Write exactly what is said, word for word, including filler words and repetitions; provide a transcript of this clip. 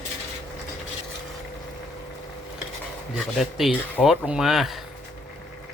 เดี๋ยวก็ได้ตีโพสต์ลงมา